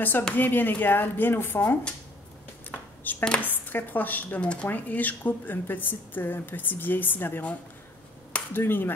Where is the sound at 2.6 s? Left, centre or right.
Left.